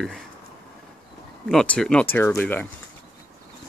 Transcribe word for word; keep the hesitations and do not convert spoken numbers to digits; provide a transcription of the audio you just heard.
Not too, not terribly though.